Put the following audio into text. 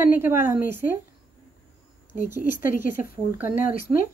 करने के बाद हमें इसे देखिए इस तरीके से फोल्ड करना है और इसमें।